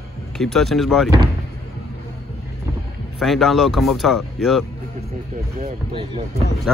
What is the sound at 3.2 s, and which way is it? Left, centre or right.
Speech, centre.